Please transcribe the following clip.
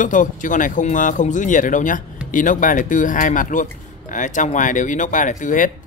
Thôi chứ con này không giữ nhiệt được đâu nhá. Inox 304 hai mặt luôn. Đấy, trong ngoài đều inox 304 hết.